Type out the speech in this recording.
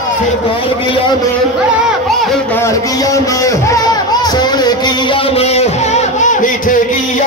सरकार की आमद, दिलदार की आमद, सोने की आमद, मीठे की।